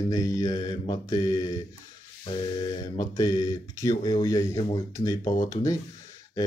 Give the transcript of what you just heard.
Nei, ma te pikio'e ʻoia i hemo atu nei, pau atu nei.